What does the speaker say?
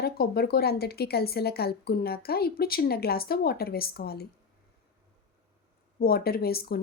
కొబ్బరి కూర అంతటికీ కలిసేలా కలుపుకున్నాక ఇప్పుడు చిన్న గ్లాస్తో వాటర్ వేసుకోవాలి. వాటర్ వేసుకొని.